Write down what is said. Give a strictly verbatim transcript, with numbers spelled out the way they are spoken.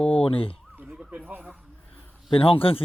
นี่ ตัวนี้ก็เป็นห้องครับ เป็นห้องเครื่อง